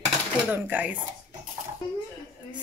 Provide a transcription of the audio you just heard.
Hold on, guys.